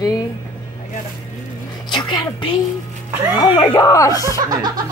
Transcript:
B. I got a B. You got a B? Oh my gosh!